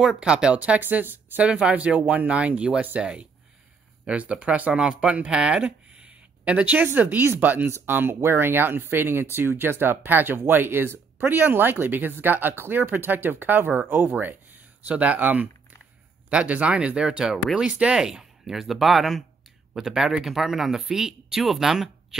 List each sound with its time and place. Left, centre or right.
0.0 s speech: centre; by 1.4 s right
1.4 s speech: right
16.3 s speech: right